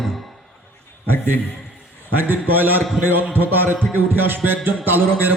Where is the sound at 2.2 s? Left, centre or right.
Right.